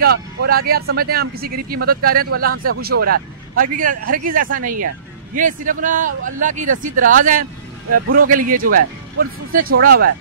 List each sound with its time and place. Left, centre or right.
0.0 s speech: right